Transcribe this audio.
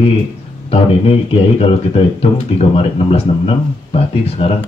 Tahun ini Kiai kalau kita hitung 3 Maret 1666, berarti sekarang.